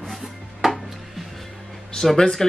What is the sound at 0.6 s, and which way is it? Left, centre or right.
Music, centre.